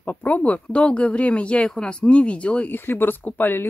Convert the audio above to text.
Попробую. Долгое время я их у нас не видела. Их либо раскупали,